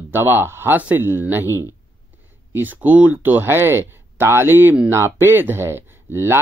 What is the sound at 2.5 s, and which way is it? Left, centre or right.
Speech, right.